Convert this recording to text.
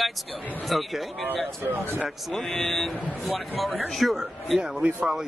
Guide scope. It's an 80 millimeter guide scope. Excellent. And you want to come over here? Sure. Yeah, let me follow you.